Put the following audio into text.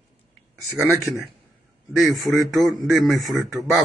Siga na ki nɛ, nde fure to, nde mu fure to. Ba.